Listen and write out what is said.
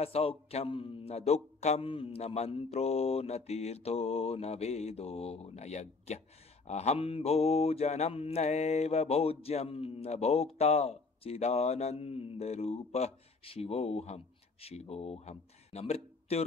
सौख्यं न दुःखं न मन्त्रो न तीर्थो न वेदो न यज्ञः। अहं भोजनं नैव भोज्यं न भोक्ता चिदानन्दरूपः शिवोऽहं शिवोऽहं। न मृत्युर्।